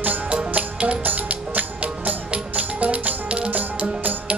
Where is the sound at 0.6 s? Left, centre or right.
Right.